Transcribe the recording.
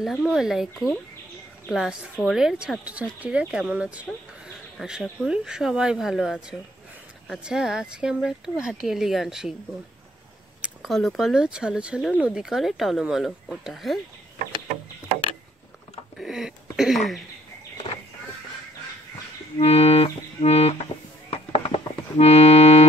আসসালামু আলাইকুম। ক্লাস 4-এর ছাত্রছাত্রীরা কেমন আছো? আশা করি সবাই ভালো আছো। আচ্ছা, আজকে আমরা একটা ভাটিয়ালি গান শিখব। কল কল ছলো ছলো নদী করে টলমল, ওটা হ্যাঁ।